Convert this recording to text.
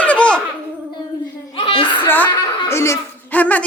Bu? Esra, Elif. Hemen.